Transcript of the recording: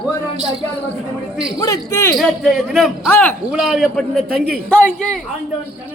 ஓராண்டு அஜாத வாசத்தை முடித்து நேற்றைய தினம் உலாவியப்பட்டின தங்கி ஆண்டவன்.